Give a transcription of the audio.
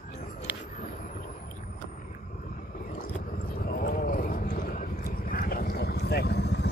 Oh,